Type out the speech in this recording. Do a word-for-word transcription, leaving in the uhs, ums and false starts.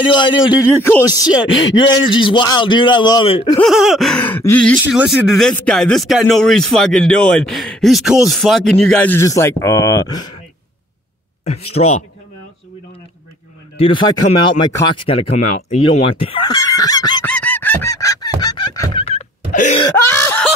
Do, I do, dude. You're cool as shit. Your energy's wild, dude. I love it. you, you should listen to this guy. This guy knows what he's fucking doing. He's cool as fuck, and you guys are just like, uh, straw. Come out so we don't have to break your window. Dude, if I come out, my cock's gotta come out, and you don't want that.